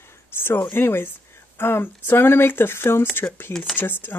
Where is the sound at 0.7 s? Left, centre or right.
Left.